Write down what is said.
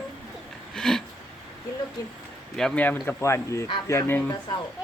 กินลูกกิน เดี๋ยวแม่มันกระป้อนอีกเทื่อนึง อาบน้ำแต่เช้า